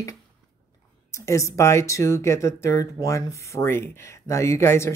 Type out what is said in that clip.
Is buy two, get the third one free. Now you guys are